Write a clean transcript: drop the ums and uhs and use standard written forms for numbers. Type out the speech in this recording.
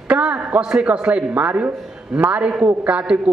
कहाँ कसले कसलाई मार्यो, मारेको काटेको।